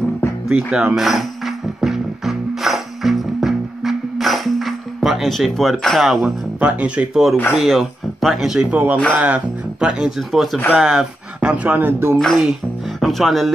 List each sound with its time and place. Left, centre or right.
0.5 s music: centre
6.2 s speech: right
7.5 s speech: centre
8.6 s speech: right
9.8 s speech: centre; by 12.2 s right
12.2 s speech: centre